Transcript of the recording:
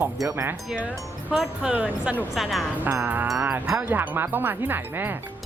ของเยอะไหม เยอะเพลิดเพลินสนุกสนาน ถ้าอยากมาต้องมาที่ไหนแม่?